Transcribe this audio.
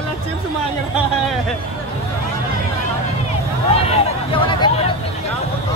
Chips मांग रहा है।